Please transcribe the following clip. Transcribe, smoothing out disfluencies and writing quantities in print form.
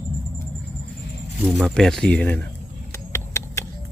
ดูมาแปดสีเลยนะ